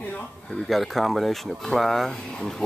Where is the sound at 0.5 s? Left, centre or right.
Centre.